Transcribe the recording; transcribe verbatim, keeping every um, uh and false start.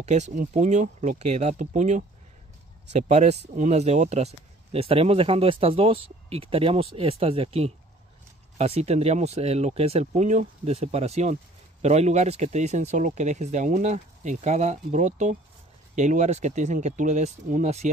Que es un puño, lo que da tu puño, separes unas de otras. Le estaríamos dejando estas dos y quitaríamos estas de aquí. Así tendríamos eh, lo que es el puño de separación. Pero hay lugares que te dicen solo que dejes de a una en cada broto, y hay lugares que te dicen que tú le des una cierta.